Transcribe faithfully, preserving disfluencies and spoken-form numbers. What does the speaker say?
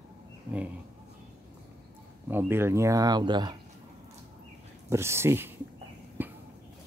Nih, mobilnya udah bersih.